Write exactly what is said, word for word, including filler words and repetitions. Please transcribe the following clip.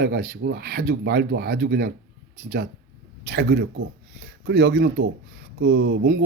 가시고 아주 말도 아주 그냥 진짜 잘 그렸고, 그리고 여기는 또 그 몽고.